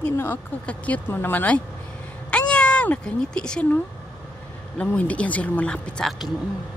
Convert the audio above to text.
Ginoo ko, ka-cute mo naman, oy. Anyang, nakangiti siya, no? Alam mo, hindi yan siya lumalapit sa akin, oh.